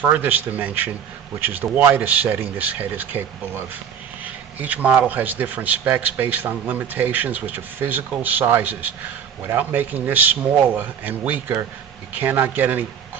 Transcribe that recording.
Furthest dimension, which is the widest setting this head is capable of. Each model has different specs based on limitations, which are physical sizes. Without making this smaller and weaker, you cannot get any